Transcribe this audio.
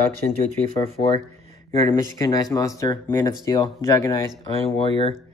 Production 2344. You're in a Michigan Ice Monster, Man of Steel, Dragon Ice, Iron Warrior.